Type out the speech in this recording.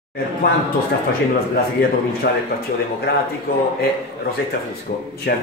Per quanto sta facendo la segreteria provinciale del Partito Democratico e Rosetta Fusco ci ha